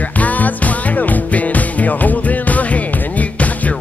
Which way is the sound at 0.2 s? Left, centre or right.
Left.